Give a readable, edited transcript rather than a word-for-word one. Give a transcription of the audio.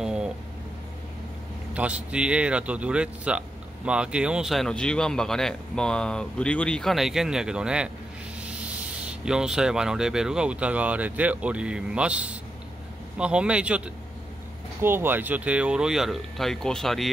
タスティエーラとドゥレッツァ、まあ、明け4歳の G1 馬がね、まあ、グリグリいかないけんねやけどね、4歳馬のレベルが疑われております。まあ、本命一応、候補は一応帝王ロイヤル、対抗サリ。